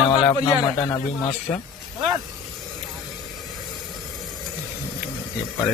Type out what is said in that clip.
वाला अपना मटन अभी मस्त। ये।